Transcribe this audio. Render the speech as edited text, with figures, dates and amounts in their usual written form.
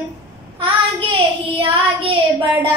आगे ही आगे बढ़ा।